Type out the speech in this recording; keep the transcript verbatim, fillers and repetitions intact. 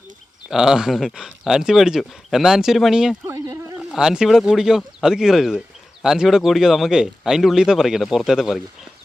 ആ, ആൻസി പഠിച്ചു. എന്നാ ആൻസി ഒരു പണിയേ, ആൻസി ഇവിടെ കൂടിക്കോ, അത് കീറരുത്. ആൻസി ഇവിടെ കൂടിക്കോ, നമുക്കേ അതിന്റെ ഉള്ളിലത്തെ പറിക്കണ്ടേ, പുറത്തേത്തെ പറിക്കും.